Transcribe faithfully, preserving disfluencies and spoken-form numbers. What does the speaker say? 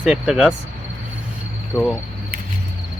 একটা গাছ। তো।